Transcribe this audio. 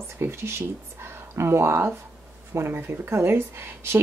50 sheets, mauve, one of my favorite colors,